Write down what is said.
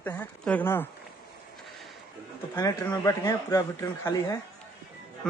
हैं तो ना, तो फाइनल ट्रेन में बैठ गए हैं, पूरा अभी ट्रेन खाली है।